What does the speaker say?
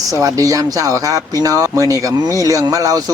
สวัสดียามเช้าครับพี่น้อง มื้อนี้ก็มีเรื่องมาเล่าสู่